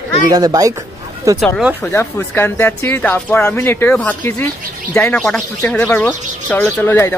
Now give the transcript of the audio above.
এদিকে আমাদের বাইক। তো চলো সোজা ফুচকা আনতে যাচ্ছি, তারপর আমি একটু ভাত খেয়েছি, জানি না কটা ফুচকা খেতে পারবো। চলো চলো যাই।